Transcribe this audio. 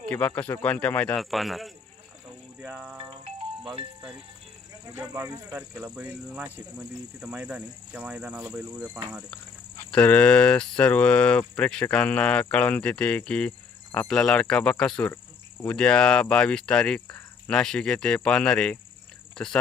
की बकासूर कोणत्या मैदानात पाहणार? आता उद्या 22 तारीख, उद्या 22 तारखेला बैल नाशिकमध्ये तिथं मैदान आहे, त्या मैदानाला बैल उद्या पाहणार आहे. तर सर्व प्रेक्षकांना कळवण्यात येते की आपला लाडका बकासूर उद्या 22 तारीख नाशिक येथे पाहणार आहे. तर.